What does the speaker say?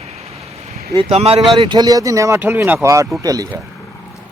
એ તમારી વારી ઠેલી હતી ને, એમાં ઠલવી નાખો. આ તૂટેલી છે.